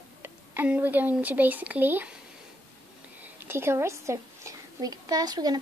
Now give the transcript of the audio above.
And we're going to basically take our rice. So first we're going to